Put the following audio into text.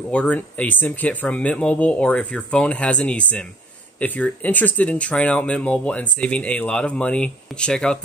Order a SIM kit from Mintmobile or if your phone has an eSIM. If you're interested in trying out Mintmobile and saving a lot of money, check out